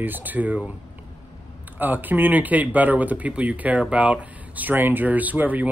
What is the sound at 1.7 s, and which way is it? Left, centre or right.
Speech, right.